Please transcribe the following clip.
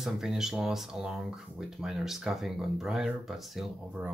Some finish loss along with minor scuffing on Briar, but still overall.